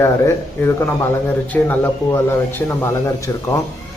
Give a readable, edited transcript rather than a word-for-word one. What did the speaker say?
இதுக்கும் நம்ம அலங்கரித்து நல்ல பூவெல்லாம் வச்சு நம்ம அலங்கரிச்சிருக்கோம்.